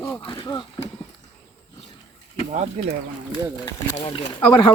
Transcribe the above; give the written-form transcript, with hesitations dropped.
ভাত দিলে হবে না, খাবার দিলে। আবার।